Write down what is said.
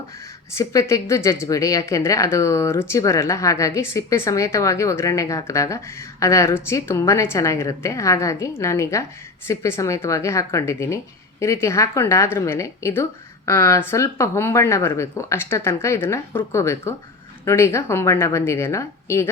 ಸಿಪ್ಪೆ ತೆಗೆದು ಜಜ್ಜಬೇಡಿ, ಯಾಕೆಂದರೆ ಅದು ರುಚಿ ಬರಲ್ಲ. ಹಾಗಾಗಿ ಸಿಪ್ಪೆ ಸಮೇತವಾಗಿ ಒಗ್ಗರಣೆಗೆ ಹಾಕಿದಾಗ ಅದರ ರುಚಿ ತುಂಬಾ ಚೆನ್ನಾಗಿರುತ್ತೆ. ಹಾಗಾಗಿ ನಾನೀಗ ಸಿಪ್ಪೆ ಸಮೇತವಾಗಿ ಹಾಕ್ಕೊಂಡಿದ್ದೀನಿ. ಈ ರೀತಿ ಹಾಕ್ಕೊಂಡಾದ್ರ ಮೇಲೆ ಇದು ಸ್ವಲ್ಪ ಹೊಂಬಣ್ಣ ಬರಬೇಕು, ಅಷ್ಟರ ತನಕ ಇದನ್ನು ಹುರ್ಕೋಬೇಕು. ನೋಡಿ, ಈಗ ಹೊಂಬಣ್ಣ ಬಂದಿದೆಯಲ್ಲ, ಈಗ.